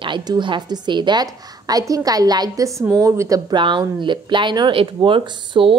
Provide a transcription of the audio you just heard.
I do have to say that. I think I like this more with a brown lip liner. It works so